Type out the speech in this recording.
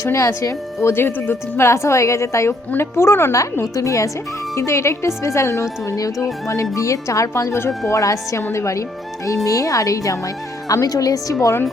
পিছনে আছে ও, যেহেতু দু তিনবার আসা হয়ে গেছে তাই ও মানে পুরনো না, নতুনই আছে, কিন্তু এটা একটু স্পেশাল নতুন, যেহেতু মানে বিয়ের 4-5 বছর পর আসছে আমাদের বাড়ি এই মেয়ে আর এই জামাই। আমি চলে এসেছি বরণ।